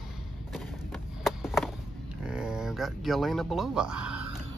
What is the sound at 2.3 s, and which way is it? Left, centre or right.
Speech, centre.